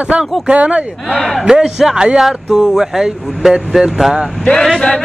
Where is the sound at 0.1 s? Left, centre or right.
Right.